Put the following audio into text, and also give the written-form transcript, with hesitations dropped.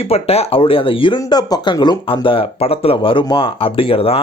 இப்பட்ட அவருடைய அந்த இருண்ட பக்கங்களும் அந்த படத்தில் வருமா அப்படிங்கிறதான்.